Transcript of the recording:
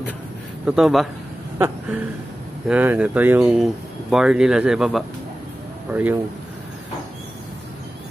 Totoo ba? Yan, ito yung bar nila sa ibaba. Or yung